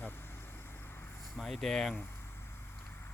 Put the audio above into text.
ครับ ไม้แดง